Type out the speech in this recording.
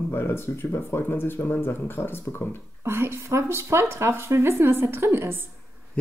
Weil als YouTuber freut man sich, wenn man Sachen gratis bekommt. Oh, ich freue mich voll drauf. Ich will wissen, was da drin ist.